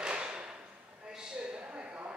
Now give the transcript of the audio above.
I should. When am I going?